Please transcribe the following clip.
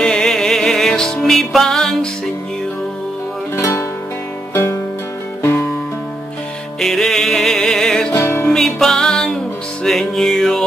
Eres mi pan, Señor. Eres mi pan, Señor.